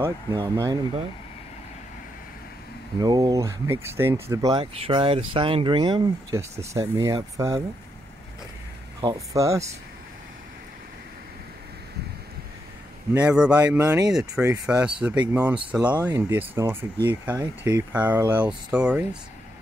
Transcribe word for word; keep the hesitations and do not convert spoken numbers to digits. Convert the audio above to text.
Bike, not a mountain bike. And all mixed into the Black Shroud of Sandringham, just to set me up further. Hot fuss. Never about money, the truth versus the big monster lie in Dis Norfolk U K, two parallel stories.